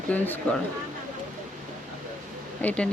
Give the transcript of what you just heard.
Sequence করা। এটা।